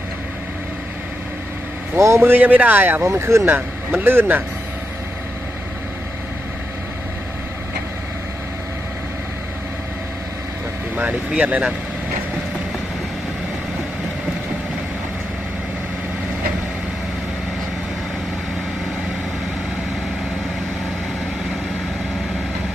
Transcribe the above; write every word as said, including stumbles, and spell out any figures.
งอมือยังไม่ได้อ่ะเพราะมันขึ้นน่ะ มันลื่นน่ะ พี่มานี่เครียดเลยนะ